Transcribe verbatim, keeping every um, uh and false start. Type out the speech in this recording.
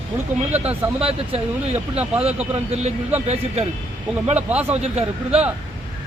முழுக்க முழுக்க தன் சமுதாயத்தை ச- வந்து எப்படி நான் பாதுகாக்க போறேன்னு தெரியலன்னு சொல்லி தான் பேசியிருக்காரு. உங்க மேல பாசம் வச்சிருக்காரு, புரியுதா?